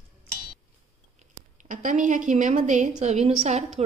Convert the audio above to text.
आता मी ह्या खिम्यामध्ये चवीनुसार